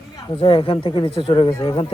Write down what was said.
সোজা এখান থেকে নিচে চলে গেছে। এখান।